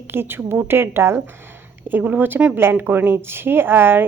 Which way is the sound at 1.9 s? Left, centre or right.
Right.